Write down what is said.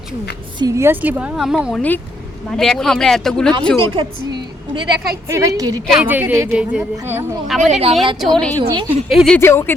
Seriously বা আমরা অনেক, দেখো আমরা এতগুলো চোর। দেখাচ্ছি, উড়ে দেখাচ্ছি। এই যে এই যে এই যে, এই যে, আমাদের মেন চোর এই যে। এই যে যে ওকে।